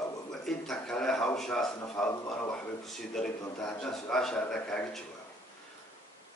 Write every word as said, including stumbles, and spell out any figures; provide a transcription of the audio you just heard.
Inta kale hawshaasna Faadumana waxbay kusii dari doontaa haddaan su-aashaada kaaga jawaabo.